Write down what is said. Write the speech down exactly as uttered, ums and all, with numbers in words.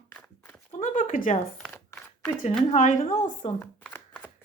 Buna bakacağız. Bütünün hayrına olsun.